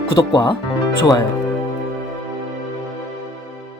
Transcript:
구독과 좋아요.